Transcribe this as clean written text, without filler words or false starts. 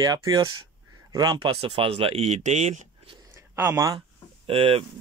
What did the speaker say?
Yapıyor. Rampası fazla iyi değil. Ama